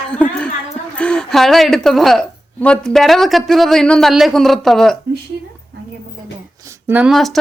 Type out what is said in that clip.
ಹಳ್ಳ ಹಿಡಿತದ. ಮತ್ತು ಬೇರೆದ ಕತ್ತಿರೋದು ಇನ್ನೊಂದು ಅಲ್ಲೇ ಕುಂದಿರ್ತದ. ನಾನು ಅಷ್ಟ.